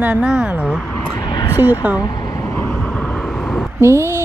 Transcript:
นาน่าเหรอ ชื่อเขา นี่